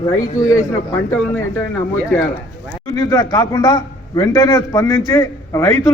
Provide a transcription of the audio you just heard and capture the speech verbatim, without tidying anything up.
రైతు వేసిన పంటలను వెంటనే నమోదు చేయాలి. నిద్ర కాకుండా వెంటనే స్పందించి రైతులు.